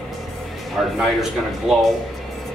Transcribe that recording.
Our igniter's going to glow.